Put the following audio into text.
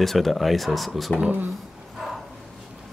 That's why the eyes are also not.